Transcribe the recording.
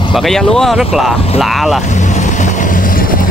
Và cái giá lúa rất là lạ là.